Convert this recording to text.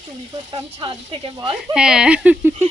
চুরি করতাম ছাদ থেকে বল। হ্যাঁ।